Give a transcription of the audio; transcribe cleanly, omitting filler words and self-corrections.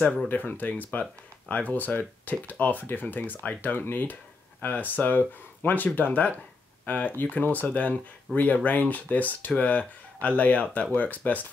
Several different things, but I've also ticked off different things I don't need. So once you've done that, you can also then rearrange this to a layout that works best.